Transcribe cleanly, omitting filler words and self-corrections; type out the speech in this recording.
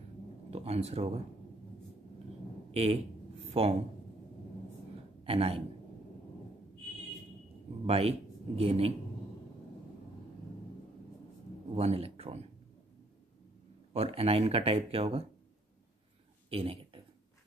तो आंसर होगा A form anion by gaining one electron, और एनाइन का टाइप क्या होगा? A negative.